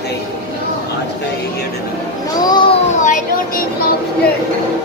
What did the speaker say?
No, I don't eat lobster.